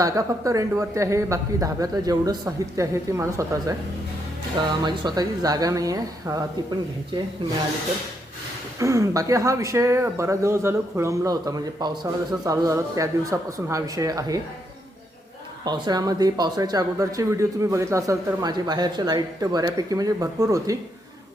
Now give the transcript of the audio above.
जागा फक्त रेंटवरती आहे, बाकी धाब्यातलं जेवढं साहित्य आहे ते माझं स्वतःचं आहे. माझी स्वतःची जागा नाही आहे, ती पण घ्यायची आहे मिळाली तर. बाकी हा विषय बराच दिवस झालं खोळंबला होता, म्हणजे पावसाळा जसं चालू झाला त्या दिवसापासून हा विषय आहे. पावसाळ्यामध्ये, पावसाळ्याच्या अगोदरचे व्हिडिओ तुम्ही बघितला असाल तर माझी बाहेरची लाईट बऱ्यापैकी म्हणजे भरपूर होती.